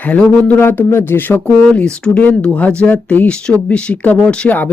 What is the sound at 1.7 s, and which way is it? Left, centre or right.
Speech, centre.